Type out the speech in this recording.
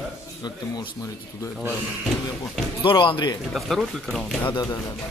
Как ты можешь смотреть и туда, и туда? Ну, я понял. Здорово, Андрей. Это второй только раунд? Да.